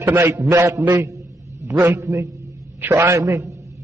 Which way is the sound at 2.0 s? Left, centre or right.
Right.